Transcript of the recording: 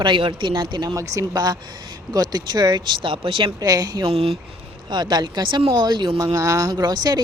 Priority natin ang magsimba, go to church, tapos syempre yung dahil ka sa mall, yung mga grocery.